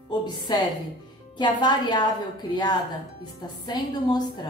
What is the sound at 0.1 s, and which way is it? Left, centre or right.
A woman's voice, centre.